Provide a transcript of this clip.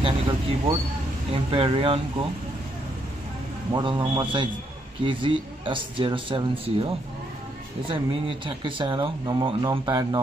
Mechanical keyboard एम्पेरियनको model number चाहिँ KGS07C हो। यो चाहिँ मिनी ठ्याक्कै सानो नमप्याड।